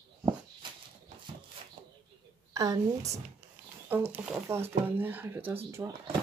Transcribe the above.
And, oh, I've got a vase behind there, hope it doesn't drop.